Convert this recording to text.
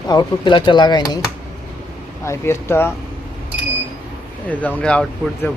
Output প্লাগটা লাগাইনি আইপিএসটা। এই যে আমাদের আউটপুট যে।